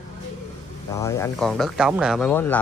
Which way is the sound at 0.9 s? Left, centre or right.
Centre.